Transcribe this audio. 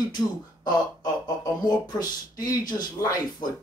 To a more prestigious life or